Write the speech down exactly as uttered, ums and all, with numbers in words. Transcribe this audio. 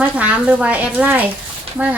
มาถามหรือว่า add ไลน์มา.